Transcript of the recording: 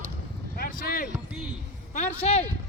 Перший! Перший!